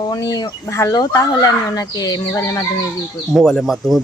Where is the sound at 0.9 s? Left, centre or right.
Left.